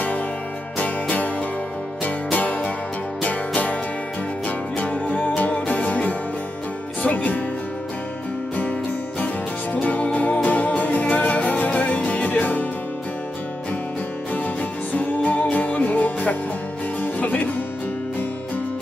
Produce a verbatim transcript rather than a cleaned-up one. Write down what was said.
夜へ急ぐ人がいりゃその肩止める。